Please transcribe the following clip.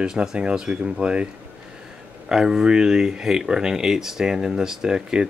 There's nothing else we can play. I really hate running 8 stand in this deck.